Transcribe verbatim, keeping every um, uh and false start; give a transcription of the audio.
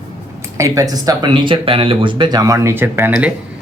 এই প্যাচেসটা আপনার নিচের প্যানেলে বসবে, জামার নিচের প্যানেলে।